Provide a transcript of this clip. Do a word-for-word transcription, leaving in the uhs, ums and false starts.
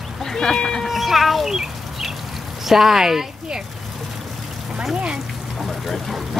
Side. Side. Here. Hold my hand. I'm gonna drink.